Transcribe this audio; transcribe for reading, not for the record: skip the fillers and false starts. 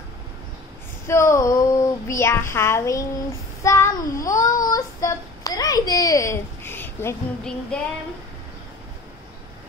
So we are having some more surprises. Let me bring them.